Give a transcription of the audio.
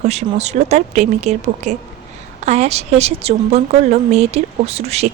ঘষে মুছল তার প্রেমিকের বুকে। আয়াস হেসে চুম্বন করল মেয়েটির অশ্রুসিক্ত।